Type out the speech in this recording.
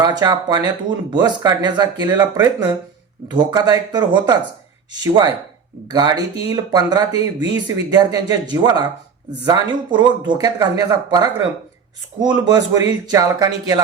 पुराच्या पाण्यातून बस काढण्याचा केलेला प्रयत्न धोकादायक तर होताच, शिवाय गाडीतील 15 ते 20 विद्यार्थ्यांच्या जीवाला जाणीवपूर्वक धोक्यात घालण्याचा पराक्रम स्कूल बसवरील चालकाने केला.